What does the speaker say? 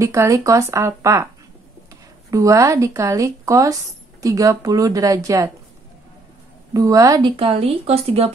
Dikali cos alfa. 2 dikali cos 30 derajat. 2 dikali cos 30